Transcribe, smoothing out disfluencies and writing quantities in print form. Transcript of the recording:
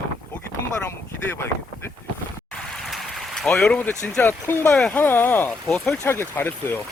거기 통발 한번 기대해 봐야겠는데? 여러분들 진짜 통발 하나 더 설치하길 잘했어요.